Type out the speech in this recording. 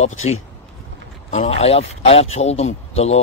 Property, and I have told them the law.